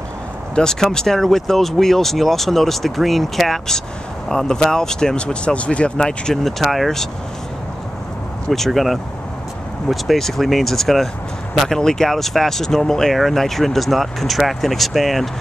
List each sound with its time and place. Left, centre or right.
0.6 s speech: centre
6.4 s speech: centre
8.5 s speech: centre